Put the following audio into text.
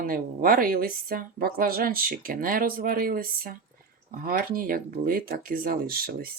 Вони варилися, баклажанчики не розварилися. Гарні, як були, так і залишилися.